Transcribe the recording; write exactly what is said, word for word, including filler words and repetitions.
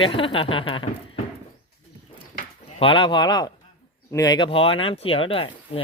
พอแล้วพอแล้ว เหนื่อยก็พอน้ำเฉียวแล้วด้วยเหนื่อย